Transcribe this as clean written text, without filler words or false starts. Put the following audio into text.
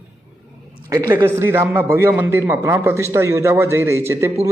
એટલે કે શ્રી રામના ભવ્ય મંદિરમાં પ્રાણ પ્રતિષ્ઠા યોજાવા જઈ રહી છે. તે પૂર્વે.